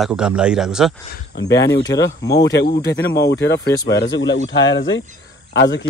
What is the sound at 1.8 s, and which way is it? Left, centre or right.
Speech, centre.